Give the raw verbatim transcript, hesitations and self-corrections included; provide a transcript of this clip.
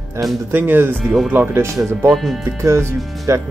And the thing is, the Overclock Edition is important because you technically